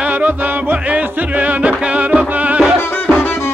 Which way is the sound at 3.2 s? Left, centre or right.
Left.